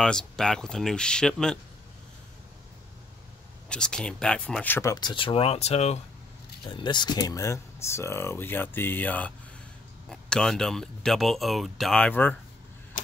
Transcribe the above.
Guys, back with a new shipment. Just came back from my trip up to Toronto, and this came in. So we got the Gundam 00 Diver.